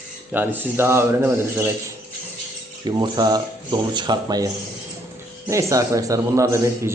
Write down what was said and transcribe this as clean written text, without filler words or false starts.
Yani siz daha öğrenemediniz demek yumurta dolu çıkartmayı. Neyse arkadaşlar, bunlar da bekleyecek.